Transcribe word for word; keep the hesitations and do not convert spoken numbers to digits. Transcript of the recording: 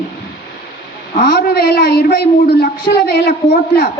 ఆరు వేల ఇరవై మూడు లక్షల వేల కోట్ల.